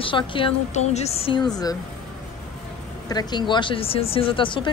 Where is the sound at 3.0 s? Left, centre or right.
Centre.